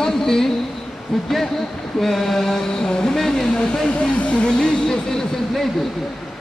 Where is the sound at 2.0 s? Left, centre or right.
Centre.